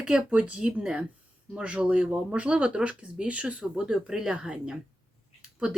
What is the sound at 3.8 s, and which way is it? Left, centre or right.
Speech, centre.